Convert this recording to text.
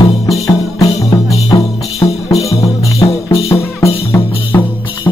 (no speech)